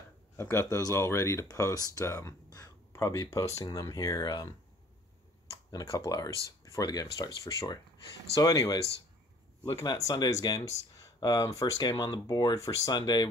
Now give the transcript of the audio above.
I've got those all ready to post. Probably posting them here in a couple hours before the game starts for sure. So anyways, looking at Sunday's games. First game on the board for Sunday.